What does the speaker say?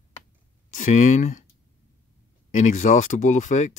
10, Inexhaustible Effect.